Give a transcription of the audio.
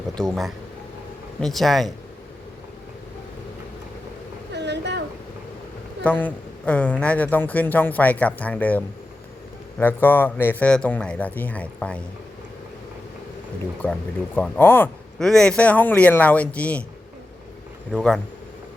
ประตูมา ไม่ใช่ ทางนั้นเปล่า ต้อง เออ น่าจะต้องขึ้นช่องไฟกลับทางเดิม แล้วก็เลเซอร์ตรงไหนล่ะที่หายไป ไปดูก่อน ไปดูก่อน อ๋อหรือเลเซอร์ห้องเรียนเราเอ็นจีไปดูก่อน